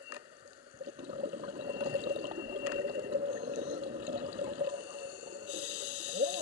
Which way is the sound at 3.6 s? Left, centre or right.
Right.